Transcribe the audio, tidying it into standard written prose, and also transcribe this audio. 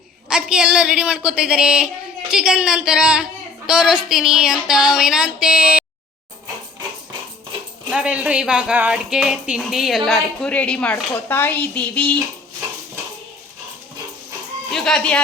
ಅದಕ್ಕೆ ಎಲ್ಲ ರೆಡಿ ಮಾಡ್ಕೋತಾ ಇದ್ದಾರೆ. ಚಿಕನ್ ನಂತರ ತೋರಿಸ್ತೀನಿ ಅಂತ ವಿನಂತಿ. ನಾವೆಲ್ಲರೂ ಇವಾಗ ಅಡುಗೆ ತಿಂಡಿ ಎಲ್ಲದಕ್ಕೂ ರೆಡಿ ಮಾಡ್ಕೋತಾ ಇದ್ದೀವಿ. ಯುಗಾದಿ.